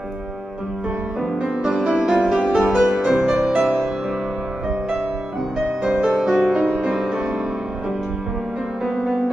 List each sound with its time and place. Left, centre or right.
1.2 s music: centre
3.0 s music: centre
5.9 s music: centre
8.9 s music: centre